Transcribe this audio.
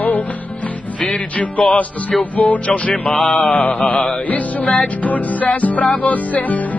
Vire de costas que eu vou te algemar. E se o médico dissesse pra você